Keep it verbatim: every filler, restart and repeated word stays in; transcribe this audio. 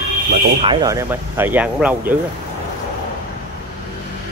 Mà cũng phải rồi anh em ơi, thời gian cũng lâu dữ rồi.